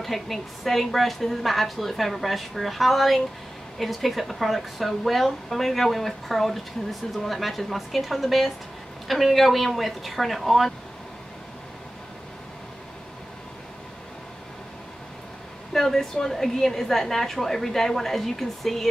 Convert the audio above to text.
Technics setting brush. This is my absolute favorite brush for highlighting. It just picks up the product so well. I'm going to go in with Pearl just because this is the one that matches my skin tone the best. I'm going to go in with Turn It On. Now this one, again, is that natural everyday one. As you can see,